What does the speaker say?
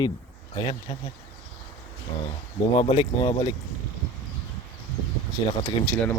Ayan, yan, yan. Oh, bumabalik, bumabalik. Kasi nakatikim sila ng